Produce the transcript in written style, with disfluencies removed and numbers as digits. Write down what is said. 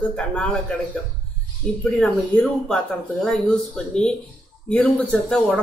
தன்னால் கிடைக்கும். இப்படி நம்ம இரும்பு பாத்திரத்துக்கெல்லாம் யூஸ் பண்ணி இரும்பு சத்தை உடம்பு.